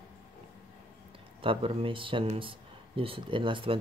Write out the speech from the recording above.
Tab permissions used in last.